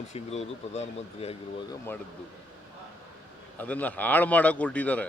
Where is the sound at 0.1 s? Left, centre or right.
Left.